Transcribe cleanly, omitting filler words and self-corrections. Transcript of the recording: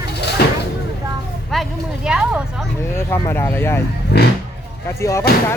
ว่าอยู่มือเดียวสอง เออธรรมดาละยาย กะสิออกพรรษา